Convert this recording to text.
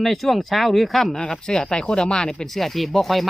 ในช่วงเช้าหรือค่ำนะครับเชื้อไตรโคเดอร์มาเนี่ยเป็นเชื้อที่บ่ค่อย